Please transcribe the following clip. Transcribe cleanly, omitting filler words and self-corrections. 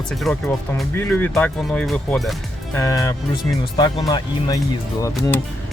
Років автомобілеві, так воно і виходить. Плюс-мінус, так вона і наїздила. Тому.